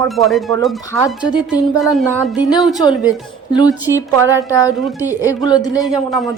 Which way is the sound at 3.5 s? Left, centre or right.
Centre.